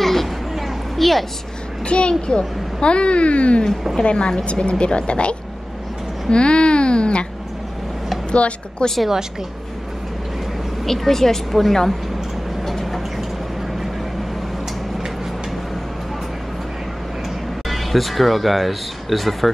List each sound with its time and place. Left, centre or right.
0.0 s a sound: centre
1.9 s speech: left
6.2 s a sound: left
8.3 s speech: left
10.9 s a woman's voice: centre
12.6 s vehicle: centre
17.6 s speech: centre